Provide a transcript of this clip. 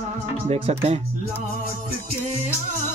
देख सकते हैं।